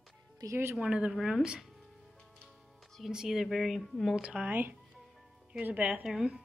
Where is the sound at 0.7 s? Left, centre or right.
Right.